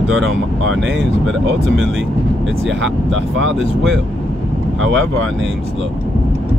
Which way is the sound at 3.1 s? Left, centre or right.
Right.